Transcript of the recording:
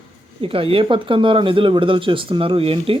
ఇక ఏ పథకం ద్వారా నిధులు విడుదల చేస్తున్నారు ఏంటి?